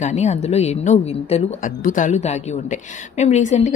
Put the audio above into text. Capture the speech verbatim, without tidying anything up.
కానీ అందులో ఎన్నో వింతలు, అద్భుతాలు దాగి ఉంటాయి. మేము రీసెంట్గా.